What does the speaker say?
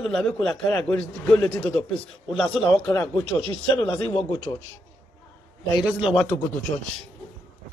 Una make una carry am go native doctor place. Una say una wan carry am go church. He said una say he wan go church. That he doesn't know what to go to church.